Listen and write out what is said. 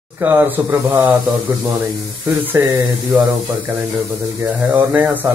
नमस्कार, सुप्रभात और गुड मॉर्निंग। फिर से दीवारों पर कैलेंडर बदल गया है और नया साल।